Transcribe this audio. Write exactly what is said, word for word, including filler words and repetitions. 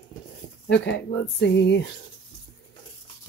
Okay, let's see.